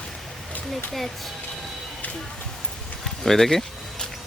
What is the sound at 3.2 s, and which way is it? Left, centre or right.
Speech, centre.